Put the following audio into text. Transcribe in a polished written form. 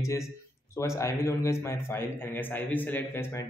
So guys, I will open guys my file, and guys I will select guys my